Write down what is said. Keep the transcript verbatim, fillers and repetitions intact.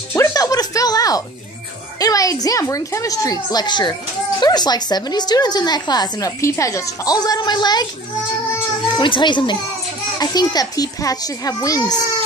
What if that would have fell out? In my exam, we're in chemistry lecture. There's like seventy students in that class, and a pee pad just falls out of my leg. Let me tell you something. I think that pee pad should have wings.